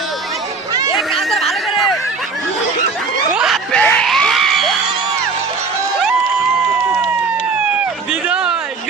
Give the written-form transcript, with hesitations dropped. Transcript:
বিজয়।